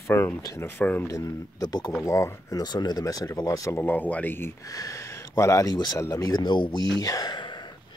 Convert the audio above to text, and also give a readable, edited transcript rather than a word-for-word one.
Affirmed and affirmed in the Book of Allah and the Sunnah of the Messenger of Allah sallallahu alaihi wa alihi wasallam, even though we